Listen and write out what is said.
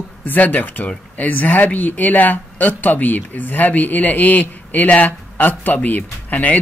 the doctor. اذهبي إلى الطبيب. اذهبي إلى إيه؟ إلى الطبيب. هنعيد.